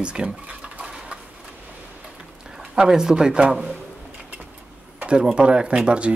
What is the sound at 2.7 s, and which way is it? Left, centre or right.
Speech, centre.